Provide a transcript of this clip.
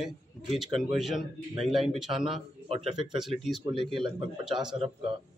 Gauge conversion, नई line बिछाना और ट्रैफिक फैसिलिटीज़ को लेके लगभग 50 अरब का।